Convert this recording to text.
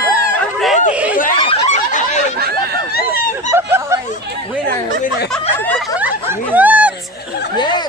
I'm ready! Okay. Winner, winner. Winner. Yes!